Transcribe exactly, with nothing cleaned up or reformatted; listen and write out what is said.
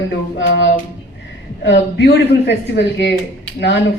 ಒಂದು ಬ್ಯೂಟಿಫುಲ್ ಫೆಸ್ಟಿವಲ್ಗೆ ನಾನು.